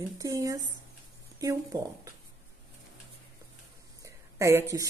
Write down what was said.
Correntinhas e um ponto. Aí, aqui.